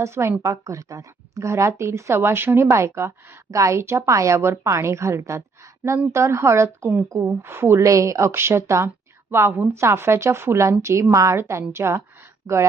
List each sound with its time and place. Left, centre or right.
0.0 s a woman's voice: right
0.5 s a woman's voice: right
8.3 s a woman's voice: right
9.3 s a woman's voice: right